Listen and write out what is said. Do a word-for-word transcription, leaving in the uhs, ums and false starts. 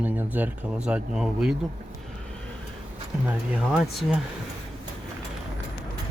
Дзеркало заднього виду. Навігація.